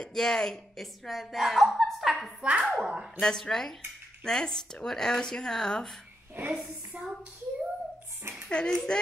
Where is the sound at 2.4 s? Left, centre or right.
Right.